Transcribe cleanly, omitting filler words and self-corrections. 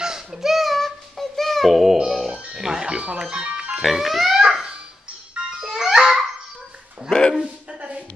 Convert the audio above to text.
Oh, thank you. Apology. Thank you. Ben.